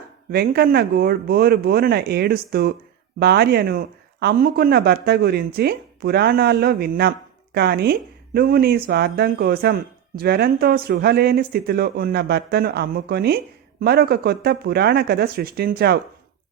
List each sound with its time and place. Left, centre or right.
0.3 s speech: right